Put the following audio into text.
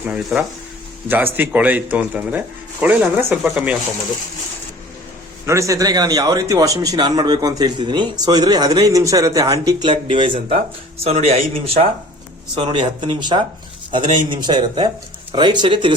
ನಾವು ಈ ಥರ ಜಾಸ್ತಿ ಕೊಳೆ ಇತ್ತು ಅಂತಂದ್ರೆ, ಕೊಳೆ ಇಲ್ಲ ಅಂದ್ರೆ ಸ್ವಲ್ಪ ಕಮ್ಮಿ ಹಾಕೊಬೋದು. ನೋಡಿ ಸ್ನೇಹಿತರೆ, ಈಗ ನಾನು ಯಾವ ರೀತಿ washing machine on ಮಾಡಬೇಕು ಅಂತ ಹೇಳ್ತಿದ್ದೀನಿ. ಸೊ ಇದರಲ್ಲಿ 15 ನಿಮಿಷ ಇರುತ್ತೆ aunty clock device ಅಂತ. ಸೊ ನೋಡಿ, 5 ನಿಮಿಷ. ಸೊ ನೋಡಿ, 10 ನಿಮಿಷ, 15 ನಿಮಿಷ ಇರುತ್ತೆ. Right side.